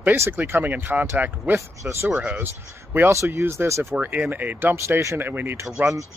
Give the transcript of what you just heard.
Basically coming in contact with the sewer hose. We also use this if we're in a dump station and we need to run